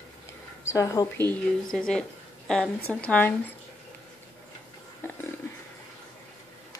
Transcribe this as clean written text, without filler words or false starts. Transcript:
So I hope he uses it sometimes.